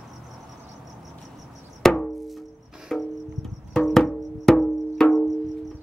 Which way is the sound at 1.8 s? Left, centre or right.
Centre.